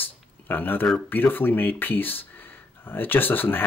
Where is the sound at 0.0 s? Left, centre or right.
Left.